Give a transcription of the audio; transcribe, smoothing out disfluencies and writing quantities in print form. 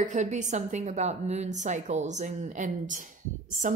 There could be something about moon cycles and some.